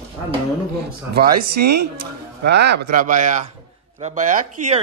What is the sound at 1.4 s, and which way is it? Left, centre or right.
A woman's voice, right.